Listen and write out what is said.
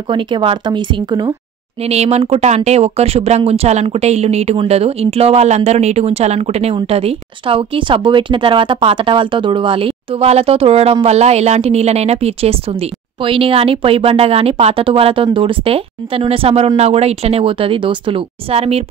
కొనికే వాడతాం ఈ సింకును. నేను ఏమనుకుంటా అంటే ఒక్కరు శుభ్రంగా ఉంచాలనుకుంటే ఇల్లు నీట్గా ఉండదు, ఇంట్లో వాళ్ళందరూ నీట్గా ఉంచాలనుకుంటేనే ఉంటది. స్టవ్కి సబ్బు పెట్టిన తర్వాత పాత టవల్తో తుడవాలి. తువాలతో తుడవడం వల్ల ఎలాంటి నీళ్ళనైనా పీల్చేస్తుంది. పొయ్యిని గాని పొయ్యి బండ గాని పాత తువాలతో తుడిస్తే ఎంత నూనె సమరున్నా కూడా ఇట్లనే పోతుంది దోస్తులు. ఈసారి మీరు.